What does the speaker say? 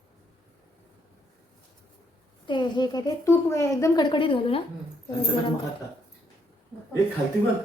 ते हे काय ते तूप एकदम कडकडीत घालू ना? जरा गरम. आणि त्याच्यात मग आता एक खालती बघ.